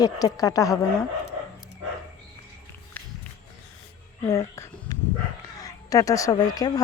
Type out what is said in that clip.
Cake take কাটা হবে না। টাটা সবাইকে।